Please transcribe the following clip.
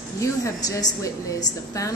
You have just witnessed the final